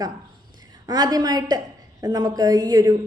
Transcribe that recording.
ആദ്യമായിട്ട് നമുക്ക് ഈ ഒരു